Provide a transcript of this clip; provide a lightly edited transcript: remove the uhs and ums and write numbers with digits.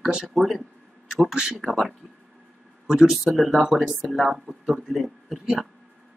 জিজ্ঞাসা করলেন, ছোট শিরক আবার কি? হুজুর সাল্লাল্লাহু আলাইহি সাল্লাম উত্তর দিলেন, রিয়া।